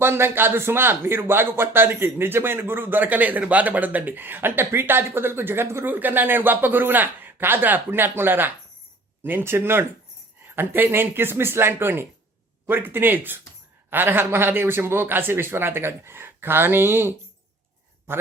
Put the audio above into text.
నిర్బంధం కాదు సుమా, మీరు బాగుపడటానికి నిజమైన గురువు దొరకలేదని బాధపడద్దండి. అంటే పీఠాధిపతులకు జగద్గురువుల కన్నా నేను గొప్ప గురువునా? కాదురా పుణ్యాత్ములారా, నేను చిన్నోడిని. అంటే నేను కిస్మిస్ లాంటోని, కొరికి తినేయచ్చు. హరహర మహాదేవ శంభో కాశీ విశ్వనాథ గారు. కానీ